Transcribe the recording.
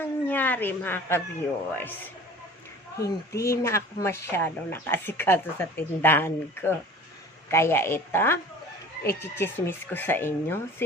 Nangyari, mga ka-viewers, hindi na ako masyado nakasikaso sa tindahan ko. Kaya ito, ichichismis ko sa inyo.